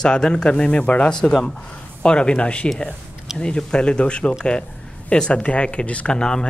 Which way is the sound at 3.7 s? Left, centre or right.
Left.